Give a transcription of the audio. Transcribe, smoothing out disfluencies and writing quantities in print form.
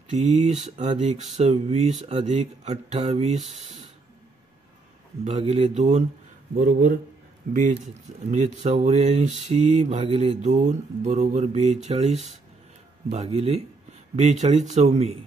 30 अधिक 26 अधिक 28 भागिले 2 बरोबर म्हणजे 84 भागिले 2 बरोबर 42 भागिले 42 चौमी.